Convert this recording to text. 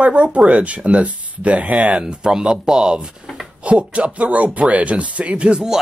My rope bridge. And the hand from above hooked up the rope bridge and saved his life.